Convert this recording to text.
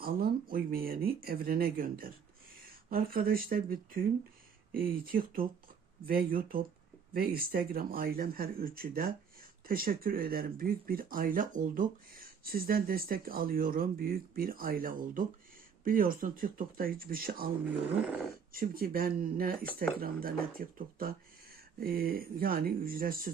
Alın, uymayanı evrene gönderin. Arkadaşlar, bütün TikTok ve YouTube ve Instagram ailem her üçü de teşekkür ederim. Büyük bir aile olduk. Sizden destek alıyorum. Büyük bir aile olduk. Biliyorsun, TikTok'ta hiçbir şey almıyorum. Çünkü ben ne Instagram'da ne TikTok'ta yani ücretsiz.